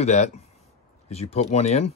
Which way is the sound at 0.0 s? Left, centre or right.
Left.